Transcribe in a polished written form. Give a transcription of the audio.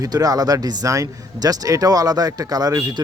ভিতরে আলাদা design, just এটাও আলাদা একটা কালারের ভিতরে।